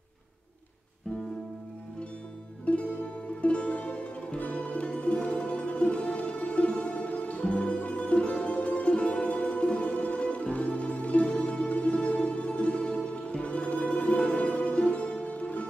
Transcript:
(no speech)